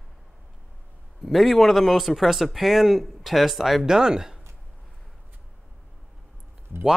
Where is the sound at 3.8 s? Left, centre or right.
Centre.